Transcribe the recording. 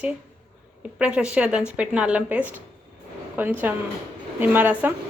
ఇప్పుడే ఫ్రెష్గా దంచి పెట్టిన అల్లం పేస్ట్, కొంచెం నిమ్మరసం.